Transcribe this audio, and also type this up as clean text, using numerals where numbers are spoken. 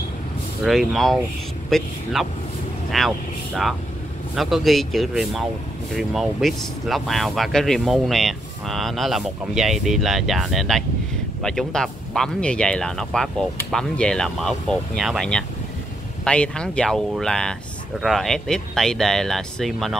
Remote Speed Lock Out. Đó, nó có ghi chữ Remote Speed Lock Out. Và cái remote nè, nó là một cọng dây đi là già lên đây, và chúng ta bấm như vậy là nó khóa phuộc, bấm về là mở phuộc nha các bạn nha. Tay thắng dầu là RSX, tay đề là Shimano.